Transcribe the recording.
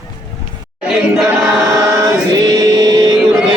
Shri.